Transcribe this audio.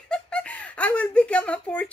I will become a poor.